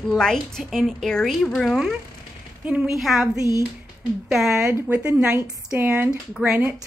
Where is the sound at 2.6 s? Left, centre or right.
Centre.